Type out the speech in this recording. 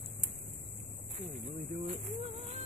Did he really do it?